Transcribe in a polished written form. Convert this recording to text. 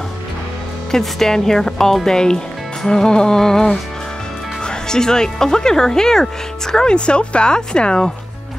Could stand here all day. Oh. She's like, oh, look at her hair. It's growing so fast now.